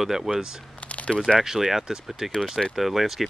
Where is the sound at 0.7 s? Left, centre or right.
Left.